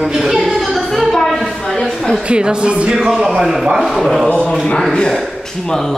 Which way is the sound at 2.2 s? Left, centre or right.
Right.